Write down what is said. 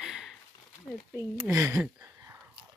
I think.